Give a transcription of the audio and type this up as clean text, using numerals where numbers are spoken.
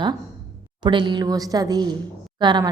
అప్పుడే నీళ్ళు పోస్తే అది కారం.